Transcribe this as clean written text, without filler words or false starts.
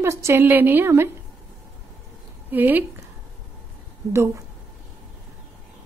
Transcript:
बस चेन लेनी है हमें, 1 2।